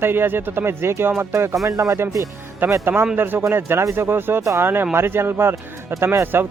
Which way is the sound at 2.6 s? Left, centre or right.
Right.